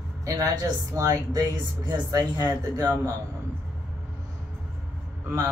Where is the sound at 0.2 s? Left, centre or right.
Right.